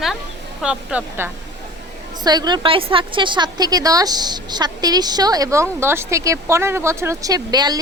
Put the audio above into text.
Crop টপটা। So এগুলোর price থাকছে 7 থেকে 10 3700 এবং 10 থেকে 15 বছর হচ্ছে 42।